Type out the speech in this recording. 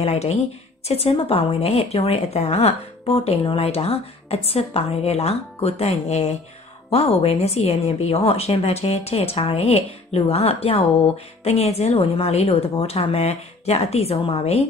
လိုက်တယ်။ချစ်ချင်းမပါဝင်တဲ့ပြောတဲ့အတန်ကပေါ့တိမ်လွန်လိုက်တာအချစ်ပါတယ်တဲ့လားကိုတန့်ရဲ့။ဝါကိုပဲမျက်စိထဲမြင်ပြီးတော့ရှင်ဘတ်ထဲထည့်ထားတဲ့လူကပြကိုတငယ်ချင်းလိုညီမလေးလိုသဘောထားမှန်းပြအတိဆုံးပါပဲ။